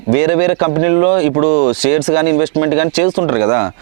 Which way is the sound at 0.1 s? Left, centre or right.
Right.